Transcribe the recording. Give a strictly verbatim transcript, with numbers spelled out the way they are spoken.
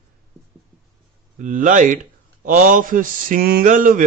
Light of single.